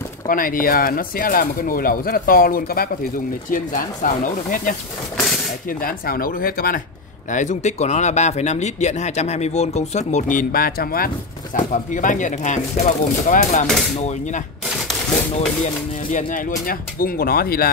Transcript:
Con này thì nó sẽ là một cái nồi lẩu rất là to luôn, các bác có thể dùng để chiên rán xào nấu được hết nhá. Đấy, chiên rán xào nấu được hết các bác này. Đấy, dung tích của nó là 3,5 lít, điện 220V, công suất 1300W. Sản phẩm khi các bác nhận được hàng sẽ bao gồm cho các bác là một nồi như này, một nồi liền liền này luôn nhá. Vung của nó thì là.